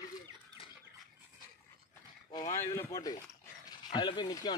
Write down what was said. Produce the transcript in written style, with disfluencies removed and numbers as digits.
போவான் இதில் போட்டு அதில் போய் நிற்கும்.